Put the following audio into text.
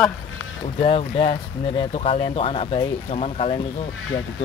Udah, sebenarnya tuh kalian tuh anak baik, cuman kalian itu diadu.